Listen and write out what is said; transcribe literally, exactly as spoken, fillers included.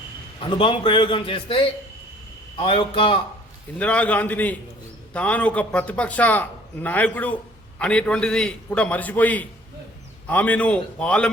అణుబాంబు ప్రయోగం చేస్తే ఆ యొక్క ఇందిరాగాంధీని తాను ఒక ప్రతిపక్ష నాయకుడు అనేటువంటిది కూడా మర్చిపోయి ఆమెను పార్లమెంట్.